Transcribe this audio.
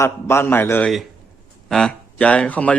บ้านใหม่เลย นะย้ายเข้ามา